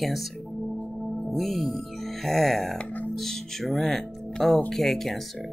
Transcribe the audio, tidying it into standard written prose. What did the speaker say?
Cancer, we have strength. Okay, Cancer.